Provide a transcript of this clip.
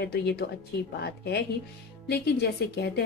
तो ये तो अच्छी बात है ही, लेकिन जैसे कहते